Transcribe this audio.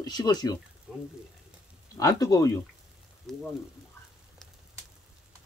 식었슈. 안 뜨거워요. 이건.